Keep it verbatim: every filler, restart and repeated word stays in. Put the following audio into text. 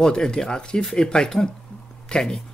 Mode interactif et Python تاني.